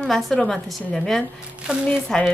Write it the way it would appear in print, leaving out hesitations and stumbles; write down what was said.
맛으로만 드시려면 현미살.